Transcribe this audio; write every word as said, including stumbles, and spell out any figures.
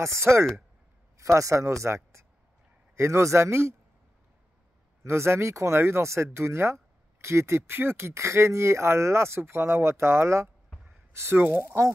Seul face à nos actes. Et nos amis, nos amis qu'on a eus dans cette dunya, qui étaient pieux, qui craignaient Allah subhanahu wa ta'ala, seront.